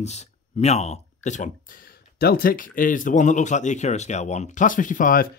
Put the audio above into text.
Meow. This one. Deltic is the one that looks like the Accurascale one. Class 55,